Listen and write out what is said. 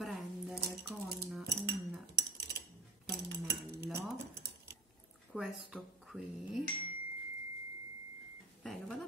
Prendere con un pennello questo qui e lo vado a